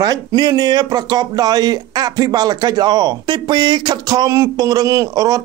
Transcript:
េចនានាប្រកបដោយអភិបាលកិច្ចល្អ។ ទី2 ខិតខំពង្រឹងរដ្ឋ